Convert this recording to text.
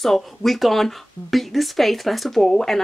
So we gonna beat this face first of all, and